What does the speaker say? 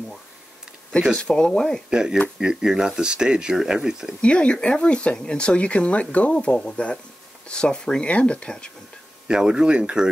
They just fall away. Yeah, you're not the stage, you're everything. Yeah, you're everything. And so you can let go of all of that suffering and attachment. Yeah, I would really encourage